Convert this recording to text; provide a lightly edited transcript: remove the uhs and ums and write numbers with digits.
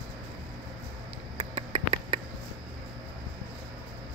(no speech)